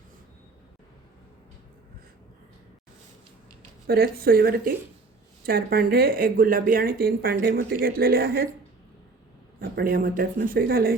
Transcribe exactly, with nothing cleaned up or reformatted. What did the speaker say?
परत सुईवरती चार पांढरे, एक गुलाबी आणि तीन पांढरे मोती घेतलेले आहेत. आपण या मोत्यातनं सुई घालायची.